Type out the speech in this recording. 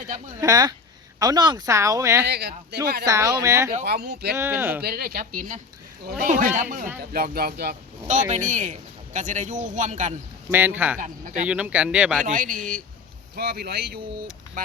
ฮะ เอาน้องสาวแหม ลูกสาวแหม เดี๋ยวขอหมูเป็ด เป็นหมูเป็ดได้จับตีนนะ โอ้ย จับมือ หยอกหยอกหยอก ต่อไปนี้ก็สิได้อยู่ร่วมกัน แม่นค่ะ จะอยู่นำกันเด้บาดนี้ พี่ร้อยนี่ พ่อพี่ร้อยอยู่บ้าน